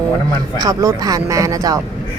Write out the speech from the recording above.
ขับรถผ่านมานะเจ้า